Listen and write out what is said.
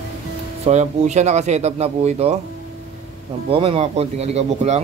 So ayan po siya, nakasetup na po ito. Ayan po, may mga konting alikabok lang.